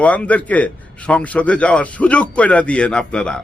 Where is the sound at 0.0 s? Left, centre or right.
Centre.